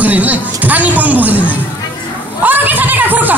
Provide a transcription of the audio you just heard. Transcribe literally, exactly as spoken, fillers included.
बोक्रिले खानी बम बोक्रिले। अरू के छ देखा खुर्क।